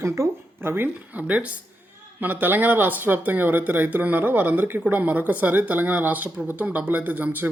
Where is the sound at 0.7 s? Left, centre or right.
Right.